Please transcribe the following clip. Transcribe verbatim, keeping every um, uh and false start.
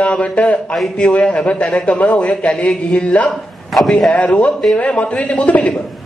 අයිති ඔය හැම තැනකම ඔය කැලේ ගිහිල්ලා අපි හැරුවොත් ඒවැ මතුවෙන්නේ බුදු පිළිම.